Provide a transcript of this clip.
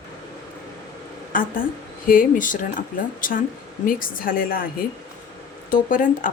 आता हे मिश्रण आपलं छान मिक्स झालेलं आहे. तोपर्यंत.